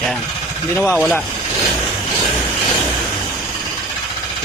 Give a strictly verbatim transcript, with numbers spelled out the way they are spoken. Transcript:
Yan. Hindi nawawala.